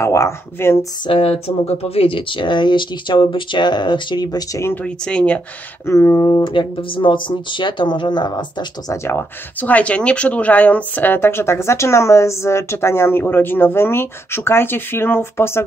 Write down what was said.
Więc co mogę powiedzieć? Jeśli chcielibyście intuicyjnie jakby wzmocnić się, to może na Was też to zadziała. Słuchajcie, nie przedłużając, także tak, zaczynamy z czytaniami urodzinowymi. Szukajcie filmów.